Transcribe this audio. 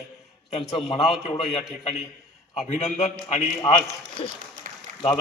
त्यांचं म्हणावं तेवढं या ठिकाणी अभिनंदन. आणि आज दादा.